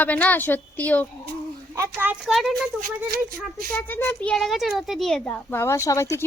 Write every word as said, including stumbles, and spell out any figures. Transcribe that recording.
হবে না সত্যি ও। এক কাজ করো না, তোমাদের ওই ঝাঁপিটা আছে না, পেয়ারা গাছে রোতে দিয়ে দাও। বাবা, সবাই কি।